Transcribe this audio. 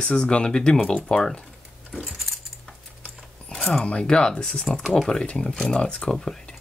This is gonna be dimmable part. Oh my god, this is not cooperating. Okay, now it's cooperating.